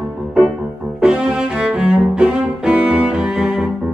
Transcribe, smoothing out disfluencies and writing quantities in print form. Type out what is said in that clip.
(no speech)